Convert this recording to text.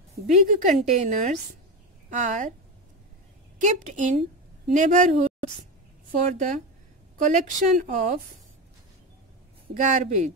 Big containers are kept in neighborhoods for the collection of garbage.